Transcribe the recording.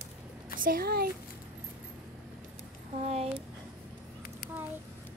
Say hi. Hi. Hi.